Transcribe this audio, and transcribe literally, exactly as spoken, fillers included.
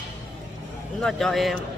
Nó cho em.